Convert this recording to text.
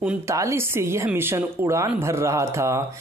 39 से यह मिशन उड़ान भर रहा था।